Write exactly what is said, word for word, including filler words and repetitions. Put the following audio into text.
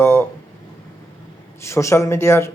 Social মিডিয়ার।